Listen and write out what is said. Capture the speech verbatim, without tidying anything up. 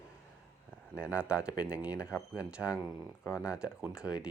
เนี่ยหน้าตาจะเป็นอย่างนี้นะครับ เพื่อนช่างก็น่าจะคุ้นเคยดี